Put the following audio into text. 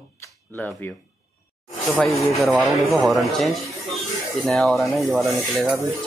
Love you. तो भाई ये करवा रहा हूँ, देखो हॉर्न चेंज, ये नया हॉर्न है, ये वाला निकलेगा अभी।